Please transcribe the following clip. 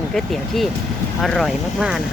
ก๋วยเตี๋ยวที่อร่อยมากๆนะคะ